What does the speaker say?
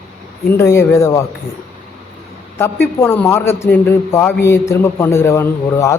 இன்றைய வேதவாக்கு. தப்பிப்போன மார்க்கத்தினின்று பாவியை திரும்ப பண்ணுகிறவன் ஒரு.